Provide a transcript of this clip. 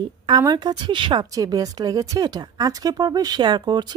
আমার কাছে সবচেয়ে বেস্ট লেগেছে এটা। আজকে পর্বে শেয়ার করছি।